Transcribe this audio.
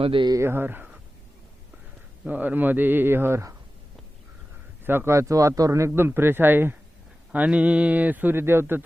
नर्मदे हर, नर्मदे हर. सकाळचं वातावरण एकदम फ्रेश आहे आणि सूर्यदेवताचं.